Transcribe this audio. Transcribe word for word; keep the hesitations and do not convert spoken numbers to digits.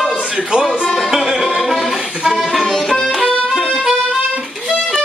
Close, you're close.